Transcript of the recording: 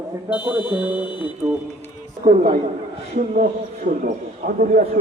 চেষ্টা করেছে কিন্তু স্কোর লাইন 0-0। আন্দুলিয়া।